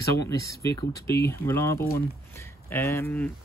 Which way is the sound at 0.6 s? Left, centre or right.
Centre.